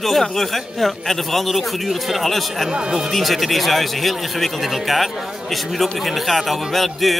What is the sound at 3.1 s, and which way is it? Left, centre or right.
Speech, centre.